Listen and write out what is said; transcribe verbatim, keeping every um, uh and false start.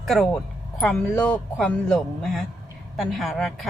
โกรธ ความโลภความหลงนะคะ ตัณหาราคะ